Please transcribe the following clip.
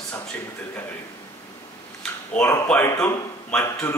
സംശയങ്ങൾ തീർക്കാൻ കഴിയും. ഉറപ്പായിട്ടും മറ്റൊരു.